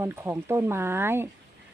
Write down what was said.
ของต้นไม้